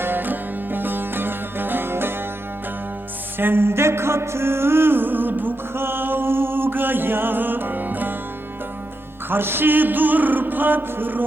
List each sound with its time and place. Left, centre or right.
0.0 s music: right
3.3 s music: right
9.3 s music: right